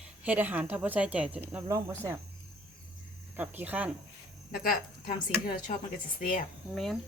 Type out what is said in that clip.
เฮ็ดอาหารถ้าบ่ใส่ใจจะรับรองบ่แซ่บกับขี้คร้าน แล้วก็ทำสิ่งที่เราชอบมันก็จะแซ่บ แม่น